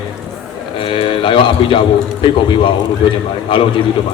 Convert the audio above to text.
လာရောက်အားပေးကြဖို့ဖိတ်ခေါ်ပေးပါအောင်လို့ပြောချင်ပါတယ်အားလုံးကျေးဇူးတင်ပါ။